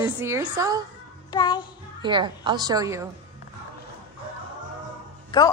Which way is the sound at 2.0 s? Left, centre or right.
Centre.